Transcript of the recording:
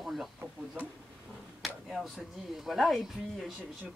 En leur proposant. Et on se dit, voilà, et puis je